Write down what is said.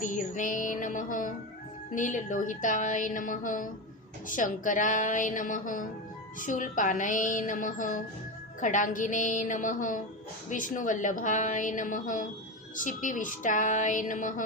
दीर्णे नमः. नीललोहिताय नमः. शंकराय नमः. शूलपाणये नमः. खडांगिने नमः. विष्णुवल्लभाय नमः. शिपिविष्टाय नमः.